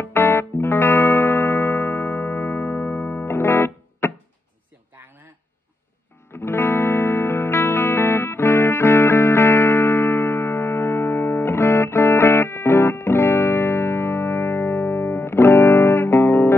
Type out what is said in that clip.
เสียงกลางนะฮะ